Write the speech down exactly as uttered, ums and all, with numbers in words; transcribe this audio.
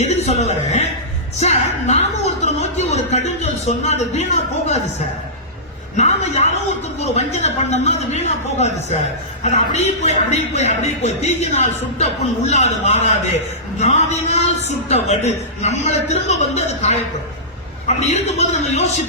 எதுக்கு சொல்ல வரேன் சார், நாம ஒருத்தரை நோக்கி ஒரு கடுஞ்சொல் சொன்னா அது வீணா போகாது சார். நாம யாரோ ஒருத்தருக்கு ஒரு வஞ்சனை பண்ணோம்னா அது வீணா போகாது சார். அது அப்படியே போய் அப்படியே போய் அப்படியே போய் தீயினால் சுட்ட புண் உள்ளாது மாறாதே, நாவினால் சுட்ட வடு நம்மளை திரும்ப வந்து அது காயப்படும். அப்படி இருக்கும்போது நம்ம யோசிச்சு.